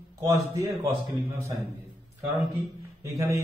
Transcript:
কস দিয়ে, কসকে লিখলাম সাইন দিয়ে। কারণ কি, এখানে?